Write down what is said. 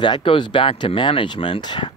That goes back to management.